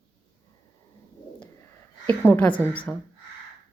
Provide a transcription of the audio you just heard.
एक मोठा चमचा.